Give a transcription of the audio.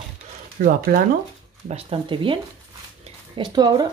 Lo aplano bastante bien. Esto ahora.